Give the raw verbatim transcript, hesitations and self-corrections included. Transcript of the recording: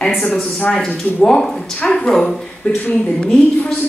And civil society to walk the tightrope between the need for